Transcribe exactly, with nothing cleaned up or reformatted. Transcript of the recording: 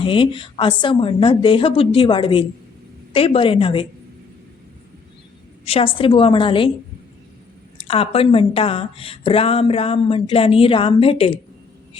आहे असं म्हणणं देहबुद्धी वाढवेल, ते बरे नव्हे. शास्त्रीबुवा म्हणाले, आपण म्हणता राम राम म्हटल्याने राम भेटेल.